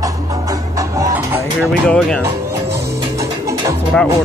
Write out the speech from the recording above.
All right, here we go again. That's what I ordered.